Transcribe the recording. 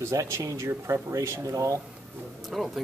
Does that change your preparation at all? I don't think.